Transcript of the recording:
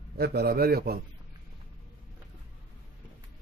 Hep beraber yapalım.